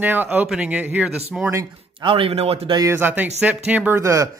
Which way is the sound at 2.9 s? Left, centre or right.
Right.